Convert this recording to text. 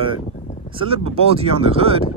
It's a little bit bulgy on the hood.